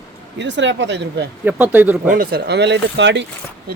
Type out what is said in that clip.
ಇದು ಸರ್ 75 ರೂಪಾಯಿ. 75 ರೂಪಾಯಿ. ಹ್ಞೂ ಸರ್. ಆಮೇಲೆ ಇದು ಕಾಡಿ.